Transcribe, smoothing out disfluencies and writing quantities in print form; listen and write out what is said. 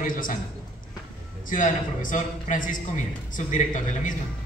Ruiz Lozano. Ciudadano profesor Francisco Mier, subdirector de la misma.